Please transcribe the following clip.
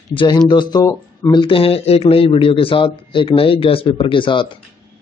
जय हिंद दोस्तों, मिलते हैं एक नई वीडियो के साथ, एक नए गैस पेपर के साथ।